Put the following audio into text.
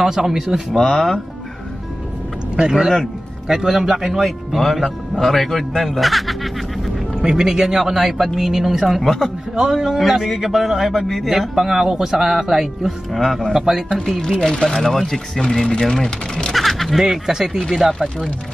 Ako sa komisyon. Ba? Kahit walang black and white. Oh, naka-record na, ba? May binigyan niya ako ng iPad mini nung isang... Ba? Oo, nung last... Binibigay ka pala ng iPad mini, Hindi, ha? pangako ko sa client yun. Ah, client. Kapalit ng TV, iPad mini. Alam ko, chicks yung binibigyan mo eh. Hindi, kasi TV dapat yun.